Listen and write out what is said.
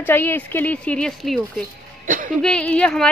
चाहिए इसके लिए सीरियसली होके, क्योंकि ये हमारे।